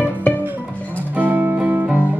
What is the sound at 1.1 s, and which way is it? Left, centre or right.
Music, right.